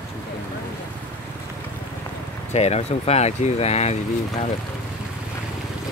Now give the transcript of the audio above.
Trẻ nó xông pha là chứ già thì đi sao được.